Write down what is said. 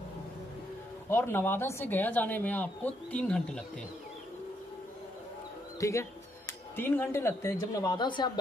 और नवादा से गया जाने में आपको 3 घंटे लगते हैं, ठीक है, 3 घंटे लगते हैं। जब नवादा से आप